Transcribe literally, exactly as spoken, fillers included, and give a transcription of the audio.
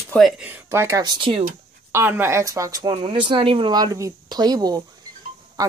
Put Black Ops two on my Xbox One when it's not even allowed to be playable on.